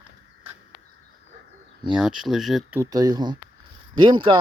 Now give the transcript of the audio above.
М'яч лежить тут його. Бімка!